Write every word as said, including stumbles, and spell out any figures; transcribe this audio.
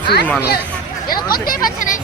প্রচুর মানুষ। করতেই পারছে না।